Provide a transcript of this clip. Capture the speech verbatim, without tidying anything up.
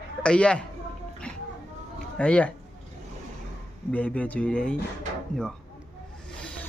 અહીંયા અહીંયા બે બે જોઈ રહી જો.